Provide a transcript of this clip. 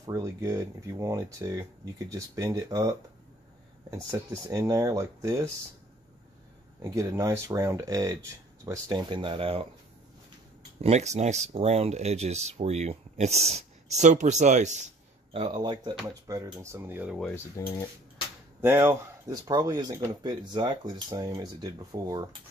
Really good. If you wanted to, you could just bend it up and set this in there like this and get a nice round edge by stamping that out. It makes nice round edges for you. It's so precise. I like that much better than some of the other ways of doing it. Now, this probably isn't going to fit exactly the same as it did before.